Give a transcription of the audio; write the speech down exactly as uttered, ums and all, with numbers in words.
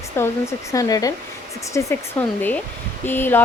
Thousand six hundred and sixty six ఉంది. ఈ.